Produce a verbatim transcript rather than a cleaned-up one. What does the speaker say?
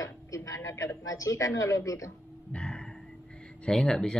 Gimana dapat majikan kalau gitu? Nah, saya nggak bisa.